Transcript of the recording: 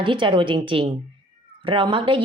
ที่จะรวยจริง ๆ เรามักได้